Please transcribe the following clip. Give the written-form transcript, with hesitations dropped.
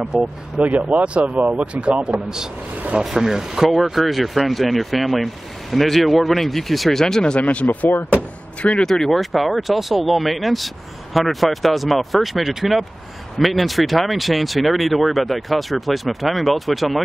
You'll get lots of looks and compliments from your coworkers, your friends, and your family. And there's the award-winning VQ Series engine, as I mentioned before. 330 horsepower. It's also low maintenance, 105,000 mile first major tune-up, maintenance-free timing chain, so you never need to worry about that cost for replacement of timing belts, which unlike